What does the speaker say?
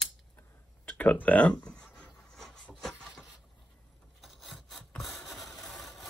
to cut that.